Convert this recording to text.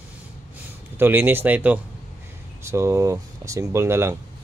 Ito, linis na ito. So, assemble na lang.